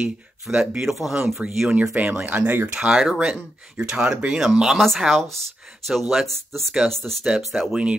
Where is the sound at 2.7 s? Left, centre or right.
Centre.